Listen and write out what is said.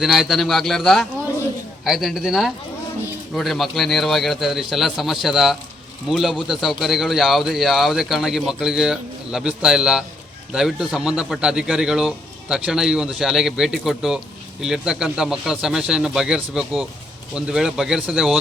ದಿನ ಆಯ್ತಾ ನಿಮ್ಗೆ ಆಗ್ಲಾರ್ದ? ಆಯ್ತಾ 8 ದಿನ? ನೋಡ್ರಿ, ಮಕ್ಕಳೇ ನೇರವಾಗಿ ಹೇಳ್ತಾ ಇದ್ದಾರೆ, ಇಷ್ಟೆಲ್ಲ ಸಮಸ್ಯೆ ಅದ. ಮೂಲಭೂತ ಸೌಕರ್ಯಗಳು ಯಾವುದೇ ಯಾವುದೇ ಕಾರಣಕ್ಕೆ ಮಕ್ಕಳಿಗೆ ಲಭಿಸ್ತಾ ಇಲ್ಲ. ದಯವಿಟ್ಟು ಸಂಬಂಧಪಟ್ಟ ಅಧಿಕಾರಿಗಳು ತಕ್ಷಣ ಈ ಒಂದು ಶಾಲೆಗೆ ಭೇಟಿ ಕೊಟ್ಟು ಇಲ್ಲಿರ್ತಕ್ಕಂಥ ಮಕ್ಕಳ ಸಮಸ್ಯೆಯನ್ನು ಬಗೆಹರಿಸಬೇಕು. ಒಂದು ವೇಳೆ ಬಗೆಹರಿಸದೆ ಹೋದ.